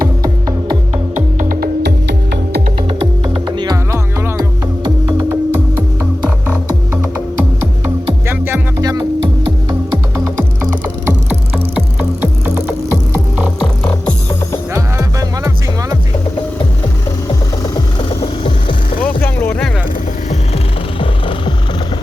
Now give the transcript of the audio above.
อันนี้ก็ล่องอยู่ล่องอยู่ แจมแจมครับแจม เดี๋ยวเบิ่งหมอลำซิ่งหมอลำซิ่ง โอ้เครื่องโหลดแห้งเลย